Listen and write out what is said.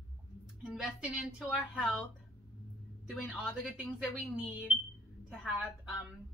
Investing into our health, doing all the good things that we need to have.